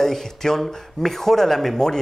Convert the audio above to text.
Digestión, mejora la memoria.